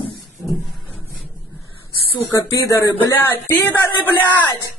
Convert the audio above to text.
Сука, пидоры, блядь! Пидоры, блядь!